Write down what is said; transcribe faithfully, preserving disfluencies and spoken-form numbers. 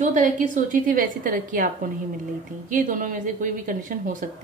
जो तरक्की सोची थी वैसी तरक्की आपको नहीं मिल रही थी। ये दोनों में से कोई भी कंडीशन हो सकती।